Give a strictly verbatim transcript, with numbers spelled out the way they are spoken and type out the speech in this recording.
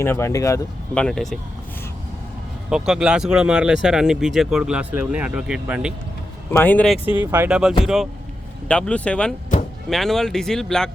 బండి కాదు. బండటేసి ఒక్క గ్లాస్ కూడా మారలేదు సార్. అన్ని బీజే కోడ్ గ్లాసులే ఉన్నాయి. అడ్వకేట్ బండి. Mahindra X U V five double zero W seven manual diesel black.